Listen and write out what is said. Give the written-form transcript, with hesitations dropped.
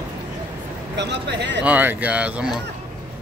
Come up ahead. All right, guys, I'm gonna